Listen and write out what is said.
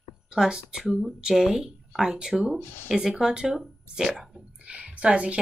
plus 2j I2 is equal to 0. So as you can